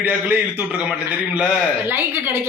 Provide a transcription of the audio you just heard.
மீடியாக்களே இழுத்து விட்டுருக்க மாட்டேன் தெரியுமில. லைக் கிடைக்க.